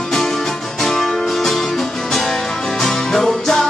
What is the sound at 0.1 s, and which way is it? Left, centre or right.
Music, centre.